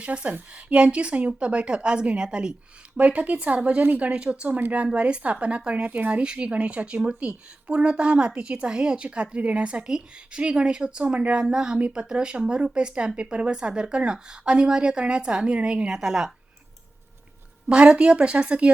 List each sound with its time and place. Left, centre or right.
0.0 s speech: right
3.0 s a woman's voice: right
15.9 s a woman's voice: centre
17.7 s speech: right